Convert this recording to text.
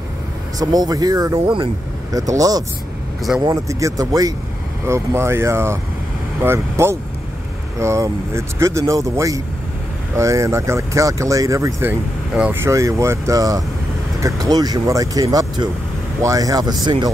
So I'm over here at Ormond at the Love's because I wanted to get the weight of my boat. It's good to know the weight, and I got to calculate everything, and I'll show you what the conclusion, what I came up to, why I have a single